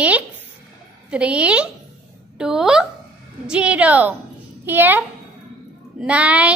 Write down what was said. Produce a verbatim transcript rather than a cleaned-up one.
Six three two zero. Here nine.